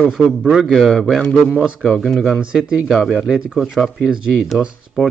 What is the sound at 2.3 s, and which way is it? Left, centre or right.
Speech, centre.